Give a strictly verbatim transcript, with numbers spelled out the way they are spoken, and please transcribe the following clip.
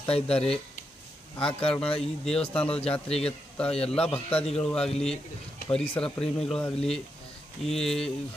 ಇದ್ದಾರೆ. ಆ ಕಾರಣ ಈ ದೇವಸ್ಥಾನದ ಜಾತ್ರೆಗೆ ತ ಎಲ್ಲ ಭಕ್ತಾದಿಗಳು ಆಗಲಿ, ಪರಿಸರ ಪ್ರೇಮಿಗಳು ಆಗಲಿ, ಈ.